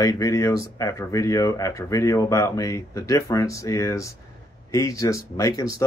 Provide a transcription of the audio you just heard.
Made videos after video after video about me. The difference is he's just making stuff.